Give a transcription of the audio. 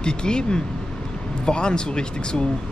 gegeben waren, so richtig so.